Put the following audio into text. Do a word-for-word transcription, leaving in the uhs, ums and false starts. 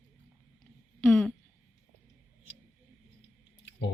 응.